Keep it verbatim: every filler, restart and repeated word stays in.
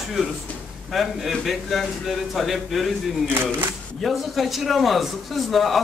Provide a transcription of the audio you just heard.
Hem beklentileri, talepleri dinliyoruz. Yazı kaçıramazdık. Hızla.